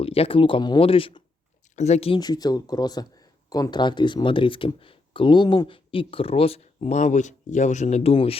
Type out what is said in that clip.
Як і Лука Модрич, закінчується у Кроса контракт із мадридським клубом, і Крос, мабуть, я вже не думаю, що